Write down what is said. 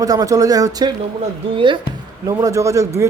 আমরা চলে যাই হচ্ছে নমুনা 2-এ, নমুনা যোগাযোগ 2-এ।